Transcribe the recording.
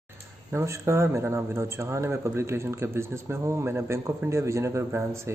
नमस्कार, मेरा नाम विनोद चौहान है। मैं पब्लिक रिलेशन के बिजनेस में हूँ। मैंने bank of India Vijayanagar branch से।